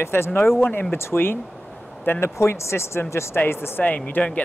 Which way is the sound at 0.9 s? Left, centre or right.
Left.